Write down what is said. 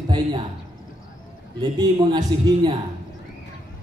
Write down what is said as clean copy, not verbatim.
Mencintainya, lebih mengasihinya.